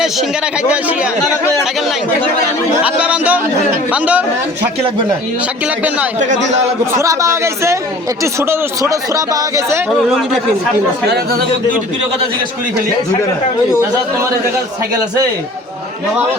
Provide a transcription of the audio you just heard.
সিঙ্গারা খাইতে আসি, সাইকেল নাই। হাত পা বান্ধ বান্ধ। সাক্ষী লাগবে না। সাক্ষী লাগবে নয়। ছোড়া পাওয়া গেছে, একটি ছোট ছোট ছোড়া পাওয়া গেছে। দুটো কথা জিজ্ঞেস করি খালি। চাচা, তোমার এই জায়গায় সাইকেল আছে?